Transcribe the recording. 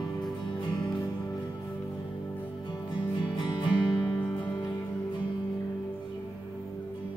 (no speech)